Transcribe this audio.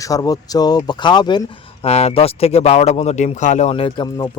সর্বোচ্চ খাওয়াবেন 10 থেকে 12টা পর্যন্ত ডিম খাওয়ালে অনেক।